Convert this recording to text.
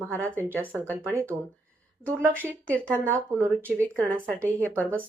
महाराज यांच्या संकल्पनेतून दुर्लक्षित तीर्थांना पुनरुज्जीवित करण्यासाठी हे पर्व.